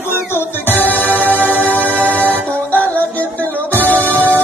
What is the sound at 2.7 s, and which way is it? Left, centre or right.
Music, left.